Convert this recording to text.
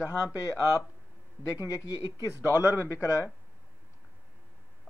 जहाँ पे आप देखेंगे कि ये $21 में बिक रहा है।